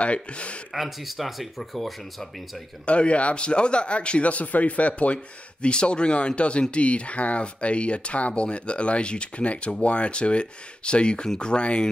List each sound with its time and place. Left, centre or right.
0.0 s speech: left
0.7 s speech: centre
2.8 s speech: left